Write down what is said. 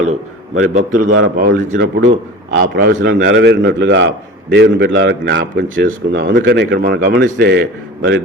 మరి భక్తుల ద్వారా ప్రవచించినప్పుడు ఆ ప్రవచనం నెరవేరినట్లుగా దేవుని బిడ్డలారా జ్ఞాపకం చేసుకుందాం. అందుకని ఇక్కడ మనం గమనిస్తే మరి.